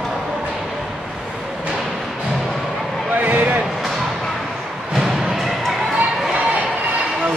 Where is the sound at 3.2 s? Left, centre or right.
Right.